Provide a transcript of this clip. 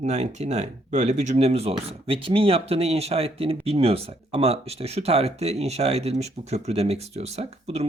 99. Böyle bir cümlemiz olsa ve kimin yaptığını, inşa ettiğini bilmiyorsak ama işte şu tarihte inşa edilmiş bu köprü demek istiyorsak bu durumda